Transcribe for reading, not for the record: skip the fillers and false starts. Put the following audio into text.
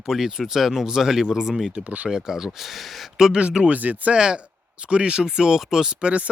Поліцію. Це, ну, взагалі ви розумієте, про що я кажу. Тобі ж, друзі, це, скоріше всього, хтось з переселенців.